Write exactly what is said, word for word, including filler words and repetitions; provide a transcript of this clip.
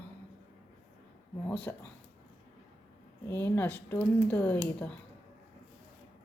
ಮೋಸ. ಏನು ಅಷ್ಟೊಂದು ಇದು.